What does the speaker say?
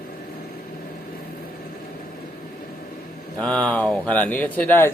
อ้าวขนาดนี้ก็ใช้ได้